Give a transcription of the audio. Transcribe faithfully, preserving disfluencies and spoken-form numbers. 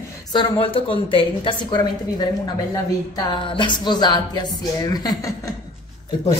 Sono molto contenta, sicuramente vivremo una bella vita da sposati assieme. E poi